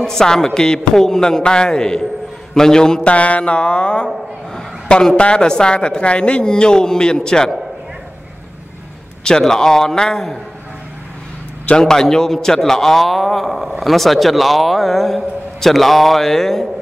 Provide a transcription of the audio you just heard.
សាមគ្គីភូមិនឹងដែរនញោមតាណ។ ប៉ុន្តែដោយសារតែថ្ងៃនេះញោមមានចិត្តល្អណាស់ ចឹងបើញោមចិត្តល្អនោះ សើចិត្តល្អ ចិត្តល្អអេ។